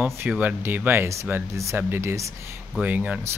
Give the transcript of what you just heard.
Off your device while this update is going on.